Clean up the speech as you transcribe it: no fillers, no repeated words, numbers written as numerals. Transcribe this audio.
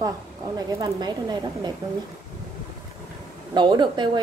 Con này cái vành máy trên đây rất là đẹp luôn nha. Đổi được tay quay.